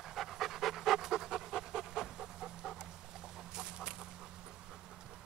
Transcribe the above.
(no speech)